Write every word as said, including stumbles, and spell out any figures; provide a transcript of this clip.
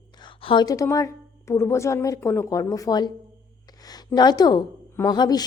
হয়তো তোমার পূর্বজন্মের কোনো কর্মফল, নয়তো মহাবিশ্ব।